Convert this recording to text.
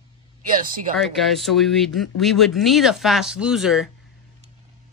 Yes, he got. Alright, guys, so we would need a fast loser.